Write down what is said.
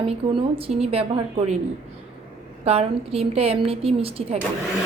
আমি কোনো চিনি ব্যবহার করিনি, কারণ ক্রিমটা এমনিতেই মিষ্টি থাকে।